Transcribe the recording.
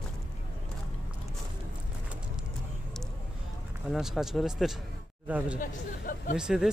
Байланышка чыга бересиздер. Дагы бир Мерседес.